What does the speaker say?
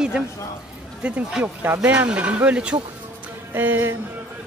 Giydim. Dedim ki yok ya, beğenmedim. Böyle çok.